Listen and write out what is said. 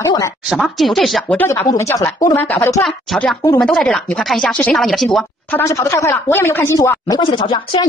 给我们。什么？竟有这事？我这就把公主们叫出来。公主们赶快都出来！乔治啊，公主们都在这了，你快看一下是谁拿了你的拼图。他当时跑得太快了，我也没有看清楚。没关系的，乔治啊，虽然。